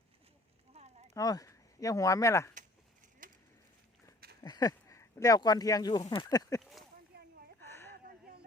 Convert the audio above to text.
เอาอย่าหัวแม่ล่ะ แล้วก่อนเที่ยงอยู่